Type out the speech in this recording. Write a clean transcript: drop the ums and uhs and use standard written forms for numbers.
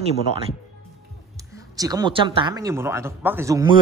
Nghìn một lọ này. Chỉ có 180.000 một lọ này thôi. Bác thể dùng 10.